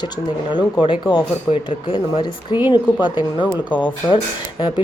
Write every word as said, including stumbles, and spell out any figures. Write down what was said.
இருந்தீங்கனாலும் கொடைக்கும் offer போயிட்டுருக்கு. இந்த மாதிரி ஸ்க்ரீனுக்கும் பார்த்தீங்கன்னா உங்களுக்கு ஆஃபர்.